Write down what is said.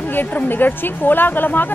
ஏற்றும் நிகழ்ச்சி கோலாகலமாக.